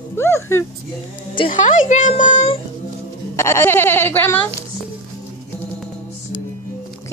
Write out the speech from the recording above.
Woo! Hi, Grandma. Hi, Grandma.